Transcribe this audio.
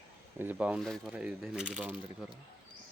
এই যে বাউন্ডারি করা, এই যে দেখেন, এই যে বাউন্ডারি করা।